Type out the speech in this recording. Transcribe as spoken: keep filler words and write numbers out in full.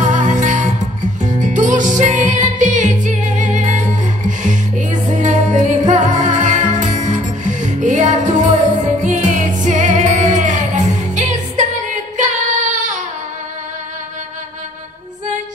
Души обитель издалека, я твой ценитель издалека.